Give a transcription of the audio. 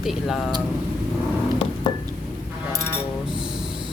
Lang. Tapos,